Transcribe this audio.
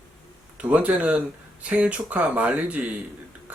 두 번째는 생일 축하 마일리지.